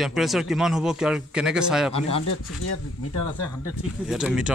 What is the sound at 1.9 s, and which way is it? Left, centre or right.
Speech, centre.